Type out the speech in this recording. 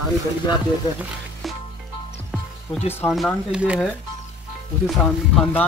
सारी गली आप देख रहे हैं। तो जिस ख़ानदान का ये है उसी ख़ानदान।